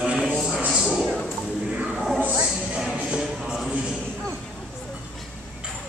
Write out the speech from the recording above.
High School Junior Championship Competition.